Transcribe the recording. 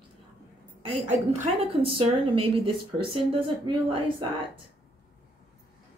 I'm kind of concerned maybe this person doesn't realize that.